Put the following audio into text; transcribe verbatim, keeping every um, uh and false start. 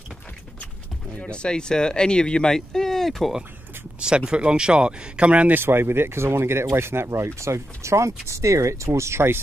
You want to say to any of you, mate, eh, caught a seven foot long shark. Come around this way with it because I want to get it away from that rope. So try and steer it towards Tracy.